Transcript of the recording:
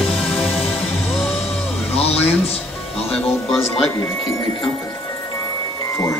When it all ends, I'll have old Buzz Lightyear to keep me company. For